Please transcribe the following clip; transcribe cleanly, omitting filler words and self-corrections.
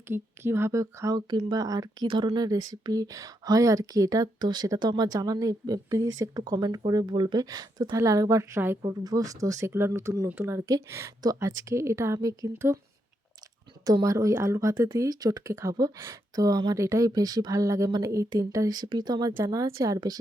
কীভাবে খাও কিংবা আর কী ধরনের রেসিপি হয় আর কি এটা, তো সেটা তো আমার জানা নেই, প্লিজ একটু কমেন্ট করে বলবে। তো তাহলে আরেকবার ট্রাই করবো, তো সেগুলো নতুন নতুন আর কি। তো আজকে এটা আমি কিন্তু তোমার ওই আলু ভাতে দিয়েই চটকে খাবো। তো আমার এটাই বেশি ভাল লাগে, মানে এই তিনটা রেসিপি তো আমার জানা আছে, আর বেশি।